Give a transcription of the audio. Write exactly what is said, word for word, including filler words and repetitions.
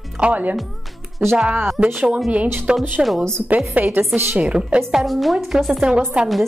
Olha, já deixou o ambiente todo cheiroso. Perfeito esse cheiro. Eu espero muito que vocês tenham gostado desse